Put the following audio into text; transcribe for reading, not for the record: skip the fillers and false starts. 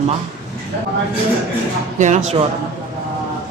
Yan ang shawarma.